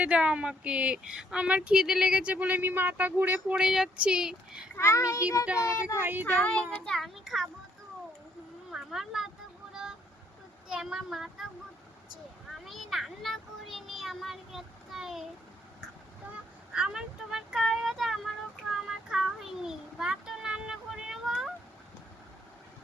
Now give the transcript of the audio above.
দাও আমাকে, আমার খিদে লেগেছে বলে আমি মাথা ঘুরে পড়ে যাচ্ছি। আমি ডিমটা আমাকে খাইয়ে দাও মা। আমি খাবো তো। আমার মাথা ঘুরে হচ্ছে, আমার মাথা ঘুরছে। আমি রান্না করিনি আমার ক্ষেত্রে। তোমার খাওয়া হয়ে গেছে, আমারও আমার খাওয়া হয়নি। ভাত তো রান্না করে নেবো।